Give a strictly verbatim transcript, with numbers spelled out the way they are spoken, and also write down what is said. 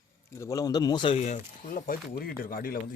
இது போல் வந்து மூசை ஃபுல்லாக பழுத்து உருகிட்டு இருக்கும் அடியில் வந்து.